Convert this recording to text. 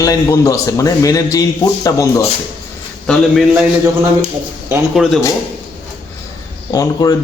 Line বন্ধ আছে, মানে মেনের যে ইনপুটটা বন্ধ আছে। তাহলে মেন লাইনে যখন আমি অন করে দেব, অন করে।